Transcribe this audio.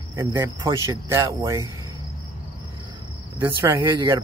And then push it that way. This right here, you got to